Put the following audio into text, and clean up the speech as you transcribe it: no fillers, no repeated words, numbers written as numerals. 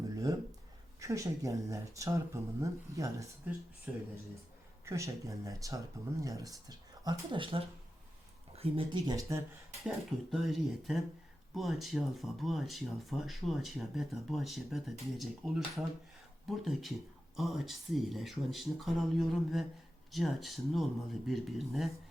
Formülü köşegenler çarpımının yarısıdır söyleriz. Köşegenler çarpımının yarısıdır. Arkadaşlar, kıymetli gençler, deltoid ayrıyeten bu açıya alfa, bu açıya alfa, şu açıya beta, bu açıya beta diyecek olursam buradaki A açısı ile şu an içini karalıyorum ve C açısı ne olmalı birbirine?